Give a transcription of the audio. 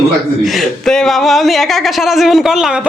তো বাবা আমি একা একা সারা জীবন করলাম। এত।